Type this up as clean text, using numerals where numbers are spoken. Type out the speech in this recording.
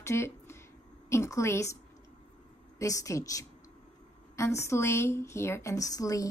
To increase this stitch and 3 here and 3.